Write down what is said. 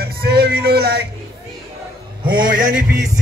Say we no like. Oh, yɛne PC.